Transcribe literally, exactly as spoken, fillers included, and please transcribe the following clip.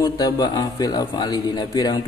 Mutabaah fil af'ali dina pirang.